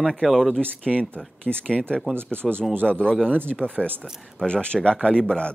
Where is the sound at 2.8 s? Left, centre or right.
Left.